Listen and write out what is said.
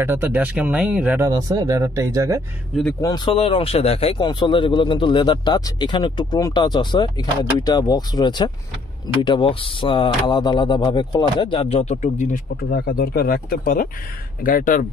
এটাতে ড্যাশ ক্যাম নাই, রেডার আছে, রেডারটা এই জায়গায়। যদি কনসোলের অংশে দেখাই, কনসোলের এগুলো কিন্তু লেদার টাচ, এখানে একটু ক্রোম টাচ আছে। এখানে দুইটা বক্স রয়েছে, দুইটা বক্স আলাদা আলাদাভাবে খোলা যায়, যার যতটুকু জিনিসপত্র রাখা দরকার রাখতে পারেন। গাড়িটার।